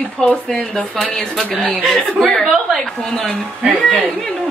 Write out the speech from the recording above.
Posting the funniest fucking memes. We're both like, hold on. All right, good.